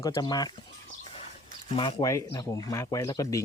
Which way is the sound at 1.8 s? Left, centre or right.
Centre.